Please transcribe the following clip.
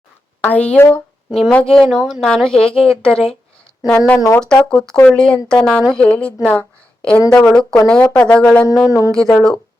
ಅಯ್ಯೋ, ನಿಮಗೇನು ನಾನು ಹೇಗೆ ಇದ್ದರೆ? ನನ್ನ ನೋಡ್ತಾ ಕೂತ್ಕೊಳ್ಳಿ ಅಂತ ನಾನು ಹೇಳಿದ್ನಾ ಎಂದವಳು ಕೊನೆಯ ಪದಗಳನ್ನು ನುಂಗಿದಳು.